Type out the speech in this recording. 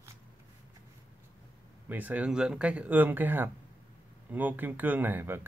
Mình sẽ hướng dẫn cách ươm cái hạt ngô kim cương này và.